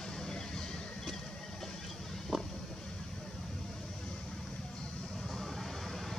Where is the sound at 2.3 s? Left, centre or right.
Centre.